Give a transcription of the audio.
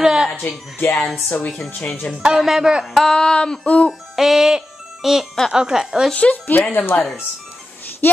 Magic again so we can change him I remember, ooh, eh, okay, let's just be random letters. Yeah.